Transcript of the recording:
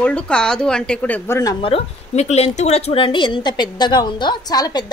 Gold కాదు అంటే కూడా ఎవ్వరు నమ్మరు. మీకు లెంత్ కూడా చూడండి ఎంత పెద్దగా ఉందో, చాలా పెద్ద.